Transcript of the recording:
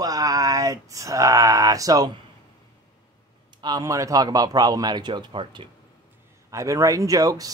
But, so, I'm going to talk about problematic jokes part 2. I've been writing jokes.